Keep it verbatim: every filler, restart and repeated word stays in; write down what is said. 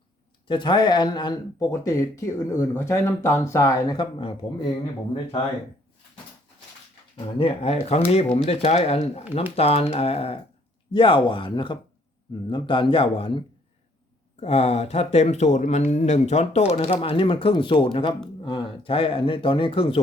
จะใช้อันอันปกติที่อื่นๆเขาใช้น้ำตาลทรายนะครับผมเองเนี่ยผมได้ใช้ อ่าเนี่ยครั้งนี้ผมได้ใช้อันน้ำตาล หญ้าหวานนะครับน้ำตาลหญ้าหวาน ถ้าเต็มสูตรมันหนึ่งช้อนโต๊ะนะครับอันนี้มันครึ่งสูตรนะครับ ใช้อันนี้ตอนนี้ครึ่งสูตร